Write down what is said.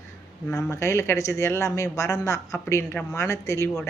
நம்ம கையில் கிடைச்சது எல்லாமே வரந்தான் அப்படின்ற மன தெளிவோட.